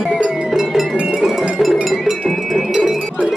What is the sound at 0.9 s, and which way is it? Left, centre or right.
Music, right.